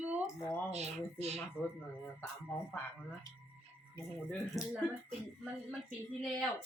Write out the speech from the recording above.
หมอไปซื้อมาสดหน่อยตามของฝากนะ โมโหเด้อ มันแล้วมันปีที่แล้ว